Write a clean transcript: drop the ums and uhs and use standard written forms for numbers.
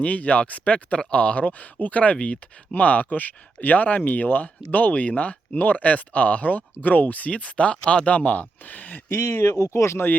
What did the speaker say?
Як Спектр Агро, Укравіт, Макош, Яраміла, Долина, Норест Агро, Гроу Сідс та Адама. І у кожної